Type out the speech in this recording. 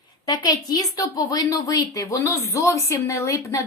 Таке тісто повинно вийти, воно зовсім не липне.